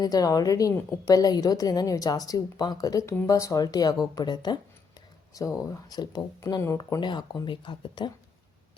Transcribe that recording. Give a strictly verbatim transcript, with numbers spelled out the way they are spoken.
ಇದರಲ್ಲಿ ಆಲ್ರೆಡಿ ಉಪ್ಪೆಲ್ಲ ಇರೋದ್ರಿಂದ ನೀವು ಜಾಸ್ತಿ ಉಪ್ಪು ಹಾಕಿದ್ರೆ ತುಂಬ ಸಾಲ್ಟಿ ಆಗೋಗ್ಬಿಡುತ್ತೆ. ಸೊ ಸ್ವಲ್ಪ ಉಪ್ಪನ್ನ ನೋಡಿಕೊಂಡೇ ಹಾಕ್ಕೊಬೇಕಾಗುತ್ತೆ.